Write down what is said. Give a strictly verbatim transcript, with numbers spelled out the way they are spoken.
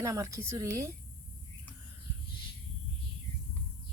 আমার খিচুড়ি।